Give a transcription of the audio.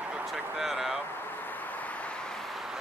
Go check that out.